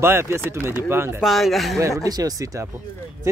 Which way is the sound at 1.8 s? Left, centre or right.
Right.